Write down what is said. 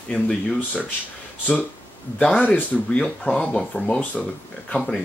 in the usage. So that is the real problem for most of the companies.